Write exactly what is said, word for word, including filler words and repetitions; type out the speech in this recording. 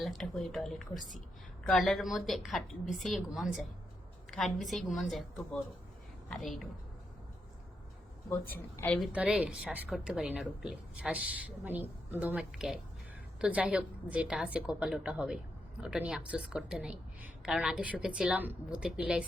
একটা করে টয়লেট করছি। টয়লেটের মধ্যে খাট বিছিয়ে ঘুমান যায়, খাট বিছিয়ে ঘুমান যায়, এত বড়। আর এই বুঝছেন, এর ভিতরে শ্বাস করতে পারি না ঢুকলে, শ্বাস মানে দম আটকায়। তো যাই হোক, যেটা আছে কপালে ওটা হবে, ওটা নিয়ে আফসোস করতে নাই। কারণ আগে সুখে ছিলাম, ভূতে পিলাই।